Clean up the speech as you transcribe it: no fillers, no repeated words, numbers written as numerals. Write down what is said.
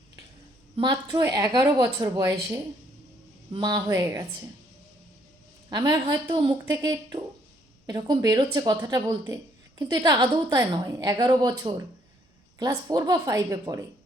মাত্র 11 বছর বয়সে মা হয়ে গেছে। আমার হয়তো মুখ থেকে একটু এরকম বেরোচ্ছে কথাটা বলতে, কিন্তু এটা আদৌ তাই নয়। 11 বছর, ক্লাস 4 বা 5-এ পড়ে।